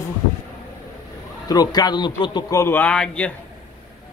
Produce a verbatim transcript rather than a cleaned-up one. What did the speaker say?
Trocado no protocolo Águia.